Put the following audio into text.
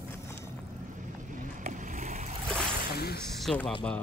Phóng xô vào bờ.